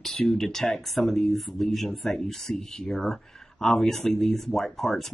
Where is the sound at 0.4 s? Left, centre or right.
Centre.